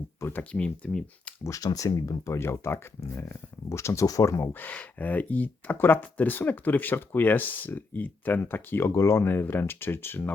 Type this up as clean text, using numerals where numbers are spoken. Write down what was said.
Takimi tymi błyszczącymi, bym powiedział tak, błyszczącą formą. I akurat ten rysunek, który w środku jest i ten taki ogolony wręcz, czy